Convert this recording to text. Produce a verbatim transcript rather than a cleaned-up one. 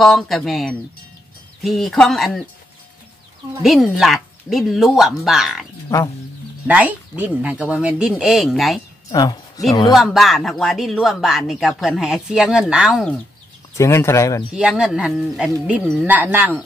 องกะแมน ที่ของอัน ดินหลัดดินร่วมบ้าน เอ้า ได้ดินหั่นก็บ่แม่นดินเองได้ เอ้า ดินร่วมบ้านหากว่าดินร่วมบ้านนี่ก็เพิ่นให้เสียเงินเอา เสียเงินเท่าไหร่บัด เสียเงินหั่นอันดินน่ะนั่ง